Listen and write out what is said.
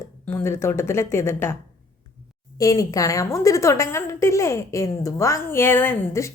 മുന്തിരിത്തോട്ടത്തിലെത്തിയത് കേട്ടാ. എനിക്കാണെങ്കിൽ ആ മുന്തിരിത്തോട്ടം കണ്ടിട്ടില്ലേ, എന്ത് ഭംഗിയായിരുന്നു, എന്ത്.